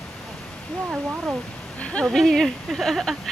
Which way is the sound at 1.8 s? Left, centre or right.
Left.